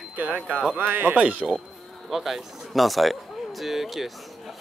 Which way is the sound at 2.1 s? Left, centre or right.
Centre.